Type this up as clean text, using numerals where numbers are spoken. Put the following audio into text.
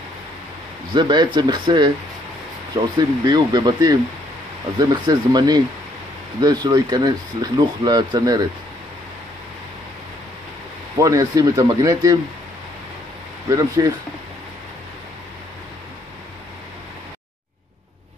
זה בעצם מכסה, כשעושים ביוב בבתים, אז זה מכסה זמני כדי שלא ייכנס לכלוך לצנרת. פה אני אשים את המגנטים ונמשיך.